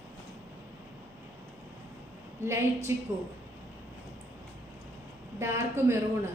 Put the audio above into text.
Light chikoo, dark maroon.